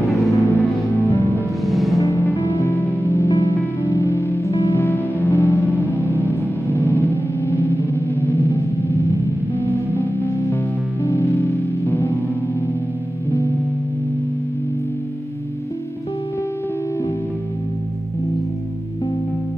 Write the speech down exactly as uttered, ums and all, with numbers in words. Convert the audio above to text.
(no speech)